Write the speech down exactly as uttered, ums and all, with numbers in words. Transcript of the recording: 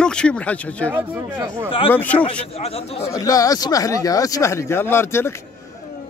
مشروكش فيهم الحاج حجاج، ما مشروكش. لا اسمح لي اسمح لي الله يرضي لك.